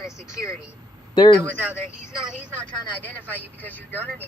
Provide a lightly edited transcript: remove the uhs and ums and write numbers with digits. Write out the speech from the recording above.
Security that was out there. He's not trying to identify you because you've done anything.